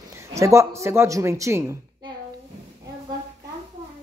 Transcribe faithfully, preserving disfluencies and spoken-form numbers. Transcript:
Você go- você gosta de jumentinho? Não, eu gosto de cavalo.